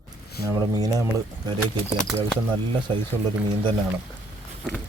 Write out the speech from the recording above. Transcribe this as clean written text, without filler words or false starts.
നമ്മുടെ മീനെ നമ്മൾ കരയിൽ കയറ്റി. അത്യാവശ്യം നല്ല സൈസുള്ളൊരു മീൻ തന്നെയാണ്.